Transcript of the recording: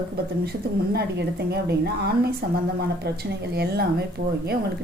10 நிமிஷத்துக்கு முன்னாடி எடுத்தீங்க அப்படின்னா ஆண்மை சம்பந்தமான பிரச்சனைகள் எல்லாமே போய் உங்களுக்கு.